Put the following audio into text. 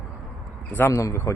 Za mną wychodzi.